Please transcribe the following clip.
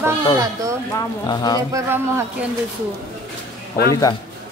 Vamos las dos. Vamos. Ajá. Y después vamos aquí donde su abuelita.